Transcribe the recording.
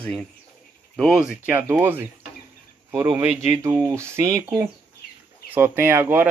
12, tinha 12. Foram vendidos 5. Só tem agora